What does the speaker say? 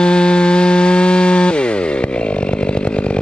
(no speech)